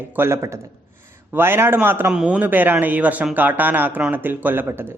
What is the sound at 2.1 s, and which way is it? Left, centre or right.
Speech, centre.